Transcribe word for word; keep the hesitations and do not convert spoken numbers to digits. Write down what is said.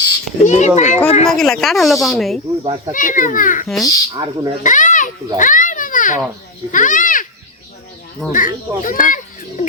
কদমা গেলা কাঁঠালও পাও নাই। হ্যাঁ। আর কোনো।